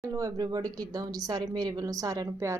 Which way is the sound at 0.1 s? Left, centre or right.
Right.